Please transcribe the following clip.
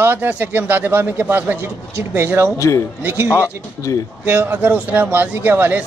है सेक्रेटरी इमदाद बाहमी के पास मैं चिट भेज रहा हूँ जी, लिखी हुई है चिट जी, कि अगर उसने माजी के हवाले।